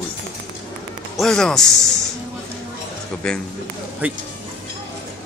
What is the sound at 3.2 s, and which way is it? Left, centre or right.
Speech, centre.